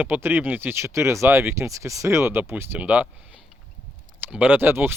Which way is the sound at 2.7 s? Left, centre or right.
Right.